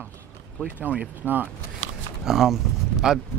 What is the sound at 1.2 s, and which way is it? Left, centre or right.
Speech, left.